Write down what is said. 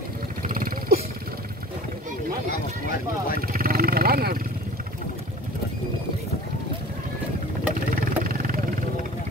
Dalam celana.